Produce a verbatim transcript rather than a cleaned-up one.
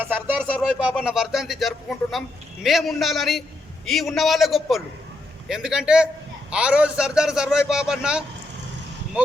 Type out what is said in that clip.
సర్దార్ సర్వాయి పాపన్న వర్ధంతి జరుపుకుంటున్నాం. మేము ఉండాలని ఈ ఉన్న వాళ్ళే గొప్పోళ్ళు. ఎందుకంటే ఆ రోజు సర్దార్ సర్వాయి పాపన్న.